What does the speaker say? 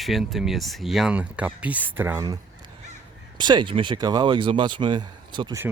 Świętym jest Jan Kapistran. Przejdźmy się kawałek, zobaczmy, co tu się